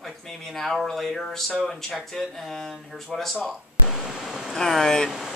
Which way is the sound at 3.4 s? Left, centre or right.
Centre.